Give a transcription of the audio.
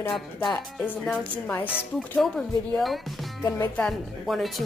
Up that is announcing my Spooktober video. Gonna make that in 1 or 2